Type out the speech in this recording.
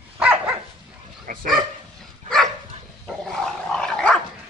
I said.